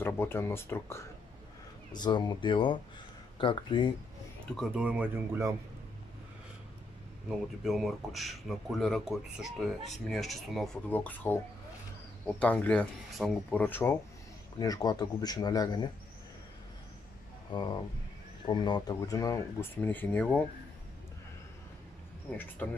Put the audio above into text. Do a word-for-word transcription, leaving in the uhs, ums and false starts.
Изработен на струк за модела, както и тук долу има един голям много дебел мъркуч на кулера, който също е сменен с чисто нов от Vauxhall. От Англия съм го поръчвал, понеже колата губеше налягане. По-миналата година го смених и него. Нещо.